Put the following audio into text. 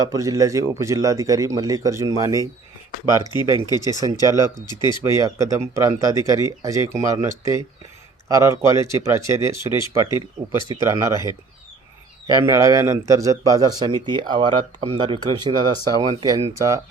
कोल्हापूर जिल्ह्याचे उपजिल्हाधिकारी मल्लिकार्जुन माने, भारती बँकेचे संचालक जितेश भैया कदम, प्रांताधिकारी अजयकुमार नस्ते, RR कॉलेजचे प्राचार्य सुरेश पाटील उपस्थित राहणार आहेत. या मेळाव्यानंतर जत बाजार समिती आवारात आमदार विक्रमसिंहदादा सावंत यांचा.